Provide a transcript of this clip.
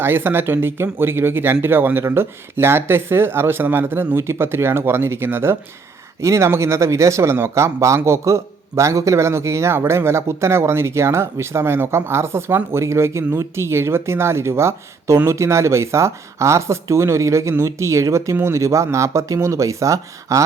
ISNR 20ക്കും ഒരു കിലോയ്ക്ക് 2 രൂപ കുറഞ്ഞിട്ടുണ്ട്. ലാറ്റക്സ് 60 ശതമാനത്തിന് 110 രൂപയാണ് കുറഞ്ഞിരിക്കുന്നത്. ഇനി നമുക്ക് ഇന്നത്തെ വിദേശ വില നോക്കാം. ബാങ്കോക്കിൽ വില നോക്കിക്കഴിഞ്ഞാൽ അവിടെയും വില കുത്തനെ കുറഞ്ഞിരിക്കുകയാണ്. വിശദമായി നോക്കാം. RSS 1 ഒരു കിലോയ്ക്ക് 174 രൂപ 94 പൈസ. RSS 2-ന് ഒരു കിലോയ്ക്ക് 173 രൂപ 43 പൈസ.